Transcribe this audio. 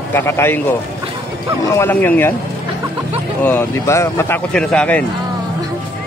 Kakatayin ko. Mga walang yang yan. Oh, di ba? Matakot sila sa akin.